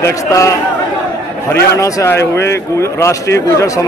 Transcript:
अध्यक्षता हरियाणा से आए हुए राष्ट्रीय गुर्जर समाज।